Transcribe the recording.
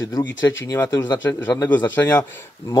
Drugi, trzeci, nie ma to już żadnego znaczenia.